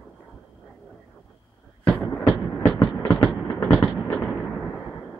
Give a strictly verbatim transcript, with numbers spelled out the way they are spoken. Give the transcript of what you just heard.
(no speech)